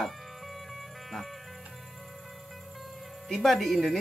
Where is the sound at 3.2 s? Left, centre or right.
Centre.